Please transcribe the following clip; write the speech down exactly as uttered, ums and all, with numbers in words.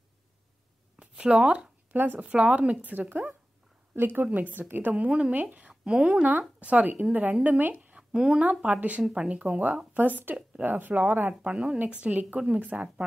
Flower plus flower mix இருக்குது, liquid mix இருக்குது. இதை மூணுமே மூணாக, சாரி, இந்த ரெண்டுமே மூணாக பார்ட்டிஷன் பண்ணிக்கோங்க. First flower add பண்ணும், next liquid mix add.